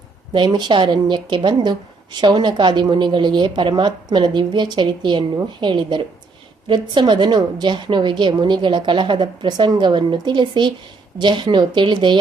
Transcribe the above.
ನೈಮಿಷಾರಣ್ಯಕ್ಕೆ ಬಂದು ಶೌನಕಾದಿ ಮುನಿಗಳಿಗೆ ಪರಮಾತ್ಮನ ದಿವ್ಯ ಚರಿತೆಯನ್ನು ಹೇಳಿದರು. ಗೃತ್ಸಮದನು ಜಹ್ನುವಿಗೆ ಮುನಿಗಳ ಕಲಹದ ಪ್ರಸಂಗವನ್ನು ತಿಳಿಸಿ, ಜಹ್ನು, ತಿಳಿದೆಯ?